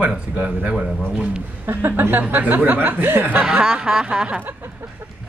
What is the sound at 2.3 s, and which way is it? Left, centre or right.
Speech, right.